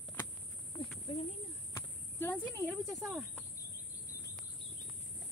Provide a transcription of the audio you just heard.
Pegang ini. Jalan sini, lebih sawah.